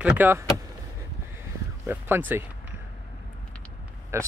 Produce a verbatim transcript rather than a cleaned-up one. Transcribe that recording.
Of the car, we have plenty of